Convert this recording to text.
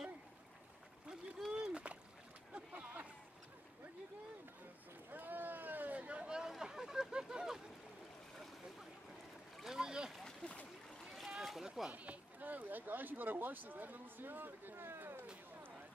What are you doing? What are you doing? Hey, go down. There we go. Eccola qua. Hey guys, you gotta watch this. That little seal's gonna get you.